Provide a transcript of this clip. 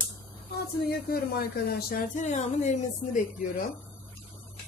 Altını yakıyorum arkadaşlar. Tereyağımın erimesini bekliyorum.